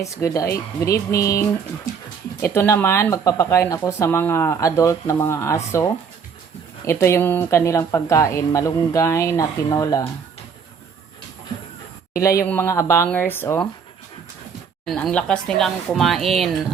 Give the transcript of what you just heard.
Good evening. Ito naman, magpapakain ako sa mga adult na mga aso. Ito yung kanilang pagkain, malunggay na tinola. Sila yung mga abangers, oh. Ang lakas nilang kumain.